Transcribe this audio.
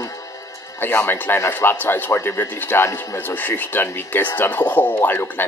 Ah ja, mein kleiner Schwarzer ist heute wirklich da, nicht mehr so schüchtern wie gestern. Oh, hallo kleiner.